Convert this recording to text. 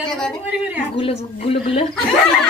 गुलो गुलो गुलो।